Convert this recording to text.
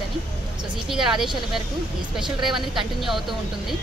So CP గారి ఆదేశాల మేరకు ఈ స్పెషల్ డ్రైవ్ అనేది కంటిన్యూ అవుతూ ఉంటుంది.